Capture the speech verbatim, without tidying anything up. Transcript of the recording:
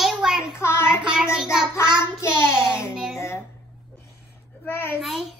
We're carving the pumpkin. First,